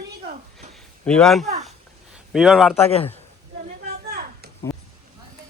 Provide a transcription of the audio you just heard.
વિવાન, વિવાન, વાર્તા કે.